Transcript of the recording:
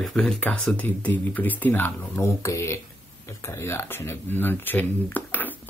Sarebbe il caso di ripristinarlo, non che per carità non c'è.